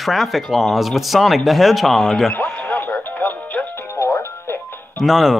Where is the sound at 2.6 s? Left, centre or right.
Left.